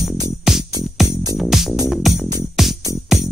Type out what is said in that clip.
(no speech)